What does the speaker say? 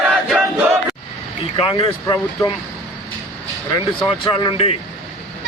ఈ కాంగ్రెస్ ప్రభుత్వం 2 సంవత్సరాల నుండి.